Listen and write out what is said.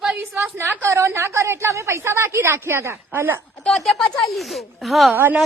વિશ્વાસ ના કરો, ના કરો, એટલે અમે પૈસા બાકી રાખ્યા હતા. અને તો અત્યારે પચાવી લીધું. હા, અને.